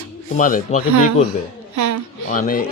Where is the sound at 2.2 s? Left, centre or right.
Left.